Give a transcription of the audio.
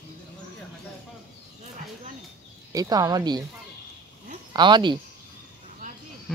এই তো Amadi, Amadi.